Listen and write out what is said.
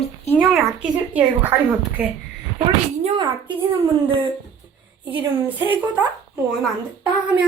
인형을 아끼시는, 야 이거 가리면 어떡해. 원래 인형을 아끼시는 분들 이게 좀 새 거다? 뭐 얼마 안 됐다 하면.